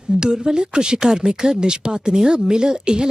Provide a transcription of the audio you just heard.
දුර්වල කෘෂිකාර්මික නිෂ්පාදනය මිල ඉහළ.